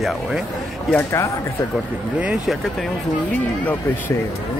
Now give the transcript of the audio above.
Callao, ¿eh? Y acá está el Corte Inglés, y acá tenemos un lindo pesebre.